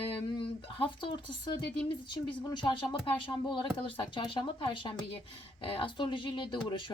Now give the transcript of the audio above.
Hafta ortası dediğimiz için biz bunu çarşamba perşembe olarak alırsak, çarşamba perşembeyi astrolojiyle de uğraşıyor.